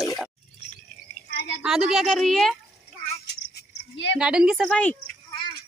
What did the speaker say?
आदू क्या कर रही है? गार्डन की सफाई।